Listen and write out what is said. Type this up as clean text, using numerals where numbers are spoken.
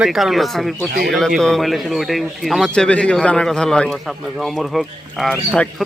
অনেক কারণ আছে। স্বামীর প্রতি এগুলো তো ময়লা ছিল ওইটাই উঠিয়ে আমার চেয়ে বেশি কেউ জানার কথা নয়। ভালোবাসা আপনাকে অমর হোক। আর থাক।